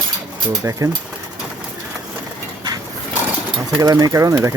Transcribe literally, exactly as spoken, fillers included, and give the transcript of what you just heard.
তো দেখেন, বাসে গেলাম এই কারণে দেখেন।